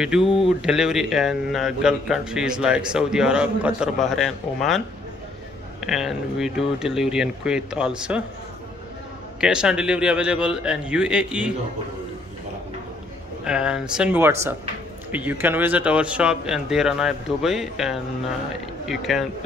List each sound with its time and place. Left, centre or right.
0.2 s speech: centre
0.5 s a man's voice: centre
9.4 s a man's voice: centre
13.4 s a man's voice: centre